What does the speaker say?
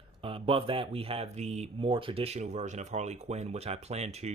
Above that, we have the more traditional version of Harley Quinn, which I plan to